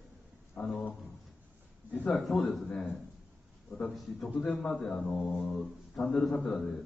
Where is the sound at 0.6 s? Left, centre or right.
Centre.